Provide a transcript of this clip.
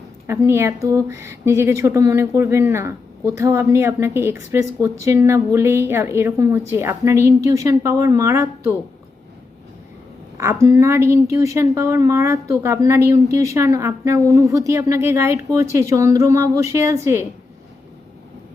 আপনি এত নিজেকে ছোট মনে করবেন না। কোথাও আপনি আপনাকে এক্সপ্রেস করছেন না বলেই আর এরকম হচ্ছে। আপনার ইনটিউশন পাওয়ার মারাত্মক, আপনার ইনটিউশন পাওয়ার মারাত্মক। আপনার ইনটিউশন, আপনার অনুভূতি আপনাকে গাইড করছে। চন্দ্রমা বসে আছে।